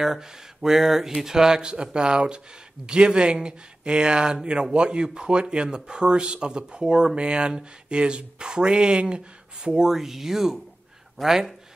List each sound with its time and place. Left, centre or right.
0.0 s speech: centre
9.9 s speech: centre
11.2 s speech: centre